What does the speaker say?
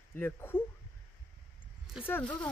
Le coût. C'est ça, nous autres,